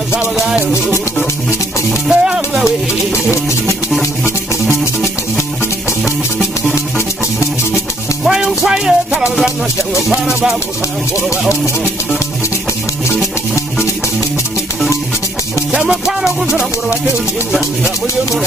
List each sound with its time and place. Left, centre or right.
2.0 s music: centre
8.2 s music: centre
11.2 s music: left
15.9 s music: centre
17.5 s speech: centre